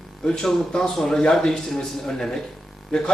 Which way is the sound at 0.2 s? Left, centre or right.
Centre.